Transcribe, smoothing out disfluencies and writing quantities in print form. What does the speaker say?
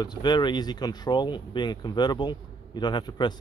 It's very easy control, being a convertible. You don't have to press